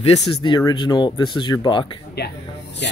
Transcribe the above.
This is the original, this is your buck. Yeah.